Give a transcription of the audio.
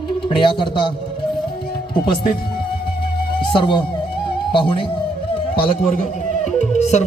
आणि याकरता उपस्थित सर्व पाहुणे, पालकवर्ग, सर्व.